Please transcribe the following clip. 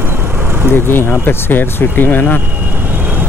देखिए यहाँ पे शहर सिटी में ना।